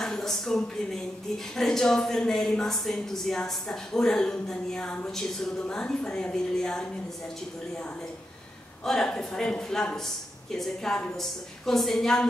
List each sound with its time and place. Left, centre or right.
0.0 s a woman's voice: centre
8.8 s a woman's voice: centre